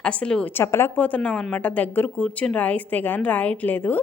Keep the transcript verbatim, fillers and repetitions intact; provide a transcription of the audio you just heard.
అసలు చెప్పలేకపోతున్నాం అనమాట. దగ్గర కూర్చుని రాయిస్తే కానీ రాయట్లేదు.